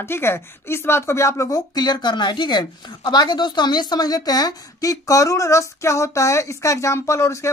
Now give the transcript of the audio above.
ठीक है, इस बात को भी आप लोगों को क्लियर करना है। ठीक है, अब आगे दोस्तों हम ये समझ लेते हैं कि करुण रस क्या होता है, इसका एग्जाम्पल और इसके।